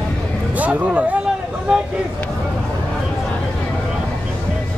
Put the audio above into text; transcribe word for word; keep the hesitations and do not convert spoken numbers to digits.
Σιρούλας. Έλα ρε, τον έχεις!